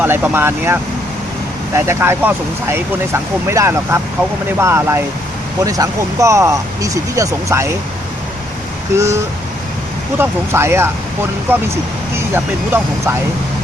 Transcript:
อะไรประมาณเนี้ย แต่จะคลายข้อสงสัยคนในสังคมไม่ได้หรอกครับเขาก็ไม่ได้ว่าอะไร คนในสังคมก็มีสิทธิ์ที่จะสงสัย คือ ผู้ต้องสงสัยอ่ะคนก็มีสิทธิ์ที่จะเป็นผู้ต้องสงสัย